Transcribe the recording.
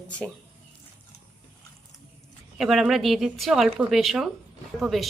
এবার আমরা দিয়ে দিচ্ছি অল্প বেসন।